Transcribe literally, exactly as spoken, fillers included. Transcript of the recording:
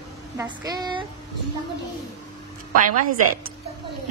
That's good. Why? What is it?